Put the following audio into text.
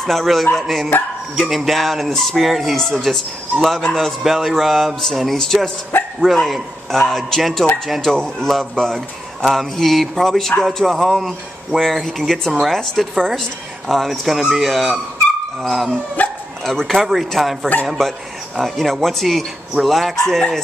It's not really letting him, getting him down in the spirit. He's just loving those belly rubs, and he's just really a gentle, gentle love bug. He probably should go to a home where he can get some rest at first. It's going to be a recovery time for him, but you know, once he relaxes.